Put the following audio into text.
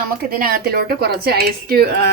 നമുക്കിതിനകത്തിലോട്ട് കുറച്ച് ഐസ്.